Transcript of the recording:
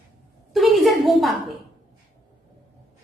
তুমি নিজের গোঁফ আঁকবে।